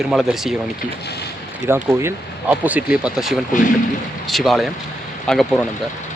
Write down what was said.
பெருமாளை தரிசிக்கிறோம் இன்னைக்கு. இதான் கோயில். ஆப்போசிட்லேயே பார்த்தா சிவன் கோயில் இருக்குது, சிவாலயம். அங்கே போகிறோம் நம்ம.